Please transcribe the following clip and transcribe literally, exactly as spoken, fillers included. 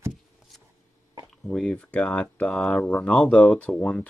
We've got uh, Ronaldo to one.